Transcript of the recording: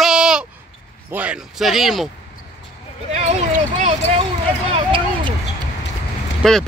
Bueno, seguimos. 3-1, los 3-1, los 3-1. Pepe.